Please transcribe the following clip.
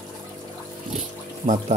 Mata.